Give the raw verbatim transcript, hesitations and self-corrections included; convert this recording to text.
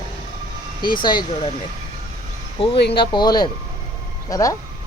ఈ సైజు చూడండి, పువ్వు ఇంకా పోలేదు కదా.